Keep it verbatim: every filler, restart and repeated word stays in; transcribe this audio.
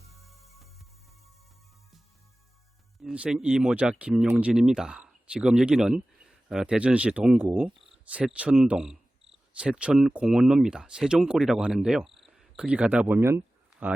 인생 이모작 김용진입니다. 지금 여기는 어, 대전시 동구 세천동 세천공원로입니다. 세종골이라고 하는데요. 거기 가다 보면